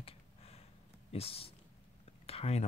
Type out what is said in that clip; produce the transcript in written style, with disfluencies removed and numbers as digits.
It's kind